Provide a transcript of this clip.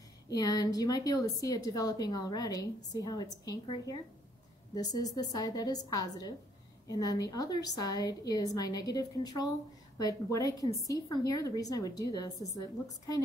And you might be able to see it developing already. See how it's pink right here? This is the side that is positive. And then the other side is my negative control. But what I can see from here, the reason I would do this is it looks kind